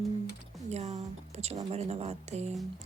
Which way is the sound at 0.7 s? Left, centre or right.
Right.